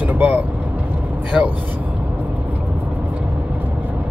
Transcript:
About health.